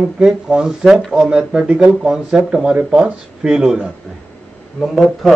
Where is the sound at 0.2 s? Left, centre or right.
Centre.